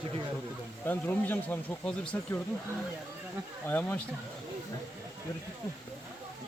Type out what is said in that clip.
Ben duramayacağım sandım. Çok fazla bir set gördüm. Ayağımı açtım. Yarış bitti.